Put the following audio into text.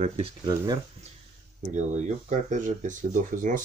Европейский размер. Белая юбка, опять же, без следов износа.